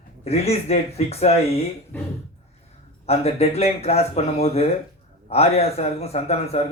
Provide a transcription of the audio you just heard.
Release date fix ஆகி அந்த deadline cross பண்ணும்போது ஆர்யா சாருக்கும் சந்தானம் சாருக்கும்.